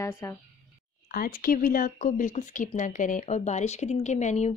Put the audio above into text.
सा। आज के व्लॉग को बिल्कुल स्किप ना करें और बारिश के दिन के मेन्यू।